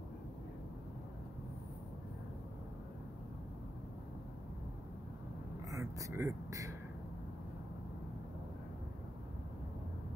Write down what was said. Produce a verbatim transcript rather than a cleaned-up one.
That's it.